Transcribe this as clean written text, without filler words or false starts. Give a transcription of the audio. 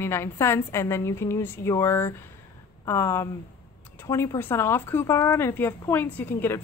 And then you can use your 20% off coupon, and if you have points, you can get it